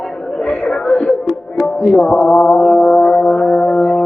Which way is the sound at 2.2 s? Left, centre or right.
Centre.